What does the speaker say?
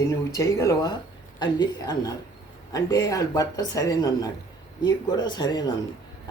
నువ్వు చేయగలవా అల్లి అన్నారు. అంటే వాళ్ళ భర్త సరేనన్నాడు, నీకు కూడా సరేనంది.